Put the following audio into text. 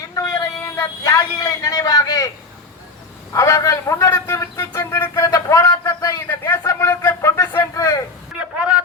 இன்னுயிரை இந்த தியாகிகளின் நினைவாக அவர்கள் முன்னெடுத்து விட்டு சென்றிருக்கிற இந்த போராட்டத்தை இந்த தேசம் முழுக்க கொண்டு சென்று போராட்ட.